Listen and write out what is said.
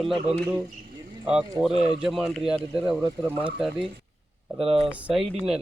ಎಲ್ಲ ಬಂದು ಆ ಕೋರೆ ಯಜಮಾನರು ಯಾರಿದ್ದಾರೆ ಅವ್ರ ಹತ್ರ ಮಾತಾಡಿ ಅದರ ಸೈಡಿನಲ್ಲಿ.